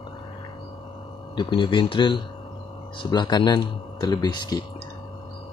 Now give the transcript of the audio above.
Dia punya ventral sebelah kanan terlebih sikit.